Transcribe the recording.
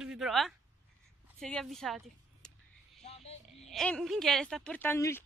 Però, eh? Siete avvisati. E Michele sta portando il